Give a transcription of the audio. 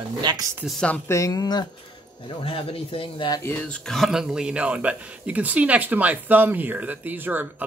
Next to something. I don't have anything that is commonly known, but you can see next to my thumb here that these are a